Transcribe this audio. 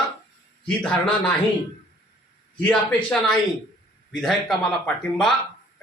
ही धारणा नाही, ही अपेक्षा नाही. विधायक कामाला पाठिंबा.